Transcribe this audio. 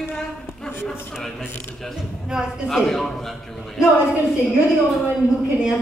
Can I make a suggestion? No, I was gonna say. I'm the only one that can really No, I was gonna say, you're the only one who can answer.